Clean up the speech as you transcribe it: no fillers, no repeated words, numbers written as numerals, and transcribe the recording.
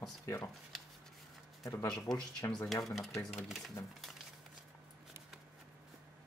Атмосферу. Это даже больше, чем заявлено производителем.